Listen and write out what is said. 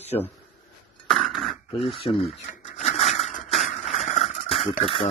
Все. То є мідь. Тут така.